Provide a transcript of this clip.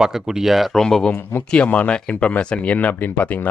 பார்க்கக்கூடிய ரொம்பவும் முக்கியமான இன்ஃபர்மேஷன் என்ன அப்படின்னு பார்த்தீங்கன்னா,